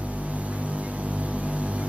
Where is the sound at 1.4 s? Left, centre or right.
Right.